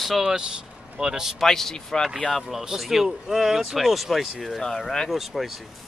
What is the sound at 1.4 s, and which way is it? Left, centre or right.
A man's voice, centre.